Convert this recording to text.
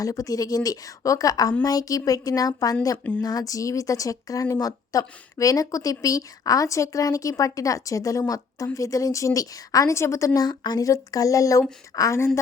మలుపు తిరిగింది. ఒక అమ్మాయికి పెట్టిన పందెం నా జీవిత చక్రాన్ని మొత్తం వెనక్కు తిప్పి ఆ చక్రానికి పట్టిన చెదలు మొత్తం విదిలించింది అని చెబుతున్న అనిరుద్ కళ్ళల్లో ఆనందం.